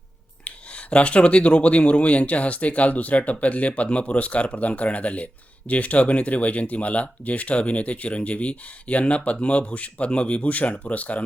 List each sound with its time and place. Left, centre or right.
0.4 s speech: left